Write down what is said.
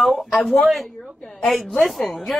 I want. You're okay. Hey, listen, you're.